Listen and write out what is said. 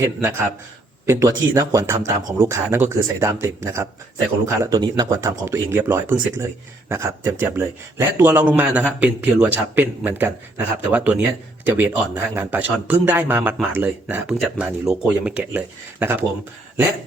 นะครับเป็นตัวที่นักขวัญทำตามของลูกค้านั่นก็คือใส่ด้ามเต็มนะครับใส่ของลูกค้าแล้วตัวนี้นักขวัญทำของตัวเองเรียบร้อยเพิ่งเสร็จเลยนะครับแจ่มๆเลย และตัวรองลงมานะฮะเป็นเพียรัว sharpen เหมือนกันนะครับแต่ว่าตัวนี้จะ weight อ่อนนะฮะงานปลาช่อนเพิ่งได้มาหมาดๆเลยนะฮะเพิ่งจัดมานี่โลโก้ยังไม่แกะเลยนะครับผมและ